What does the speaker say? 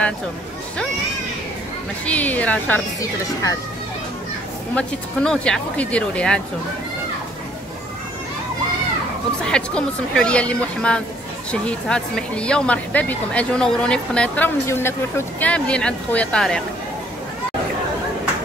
أنتم شفتوا ماشي راه شارب الزيت ولا شي حاجة، هما تيتقنوه تيعرفوا كيديروا ليه. أنتم وبصحتكم، وسمحوا لي اللي محمى شهيتها تسمح ليا، ومرحبا بكم، اجيو نوروني في قنيطره ونجيو ناكلوا الحوت كاملين عند خويا طارق.